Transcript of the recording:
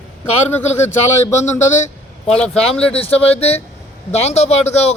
కార్మికులకి చాలా ఇబ్బంది ఉంటుంది, వాళ్ళ ఫ్యామిలీ డిస్టర్బ్ అయింది. దాంతోపాటుగా.